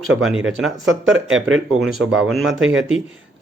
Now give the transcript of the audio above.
લોકસભાની રચના 17 એપ્રિલ 1952માં થઈ હતી.